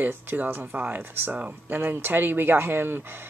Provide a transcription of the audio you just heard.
5th, 2005. So, and then Teddy, we got him.